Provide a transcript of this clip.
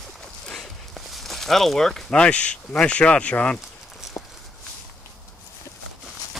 That'll work. Nice shot, Sean.